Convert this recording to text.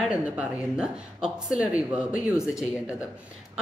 എന്ന് പറയുന്ന auxiliary verb use ചെയ്യേണ്ടത്.